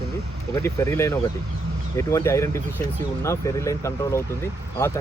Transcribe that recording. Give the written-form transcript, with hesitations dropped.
ఒకటి ఫెర్రీలైన్ ఒకటి. ఎటువంటి ఐరన్ డిఫిషియన్సీ ఉన్నా ఫెర్రీలైన్ కంట్రోల్ అవుతుంది. ఆ.